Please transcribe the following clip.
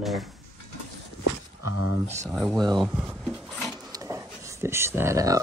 There. So I will fish that out.